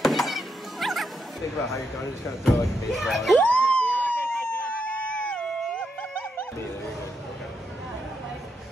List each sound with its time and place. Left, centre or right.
0.0 s music: centre
1.7 s speech: centre
3.3 s a sound: centre